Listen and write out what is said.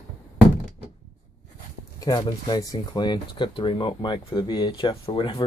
Cabin's nice and clean. It's got the remote mic for the VHF for whatever